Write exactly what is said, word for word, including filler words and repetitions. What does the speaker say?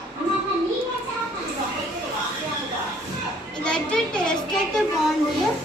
ఇదైతే టేస్ట్ అయితే బాగుంది.